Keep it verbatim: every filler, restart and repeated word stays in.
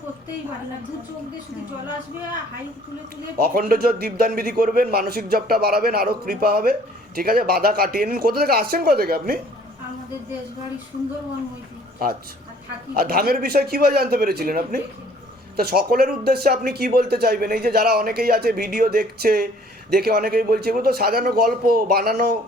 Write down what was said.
করতেই পারি না, দু চোখ দিয়ে শুধু জল আসবে, হাই তুলে তুলে। অখণ্ড জোর দীপদান বিধি করবেন, মানসিক জপটা বাড়াবেন, আরও কৃপা হবে। ঠিক আছে, বাধা কাটিয়ে নিন। কোথা থেকে আসছেন, কোথা থেকে আপনি? আমাদের দেশ বাড়ি সুন্দরবন মৈত্রী। আচ্ছা, আর থাকি। আর ধামের বিষয় কীভাবে জানতে পেরেছিলেন আপনি? তো সকলের উদ্দেশ্যে আপনি কি বলতে চাইবেন? এই যে যারা অনেকেই আছে ভিডিও দেখছে, দেখে অনেকেই বলছে এগুলো তো সাজানো গল্প, বানানো।